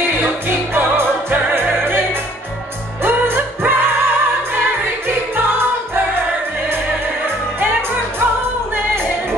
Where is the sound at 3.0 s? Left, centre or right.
Right.